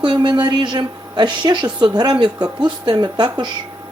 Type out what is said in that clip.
Ми наріжемо, а ще 600 грамів капусти ми також.